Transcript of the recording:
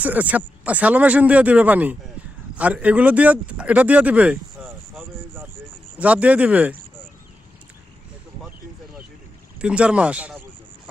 Shallow machine দিয়ে দিবে পানি, আর এগুলো দিয়ে এটা দিয়ে দিবে, জাত দিয়ে দিবে 3-4 মাস।